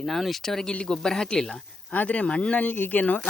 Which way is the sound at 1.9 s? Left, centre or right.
Centre.